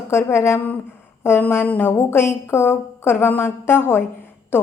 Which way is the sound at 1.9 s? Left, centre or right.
Left.